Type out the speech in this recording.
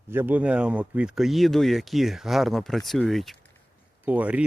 Яблуневому квіткоїду, які гарно працюють по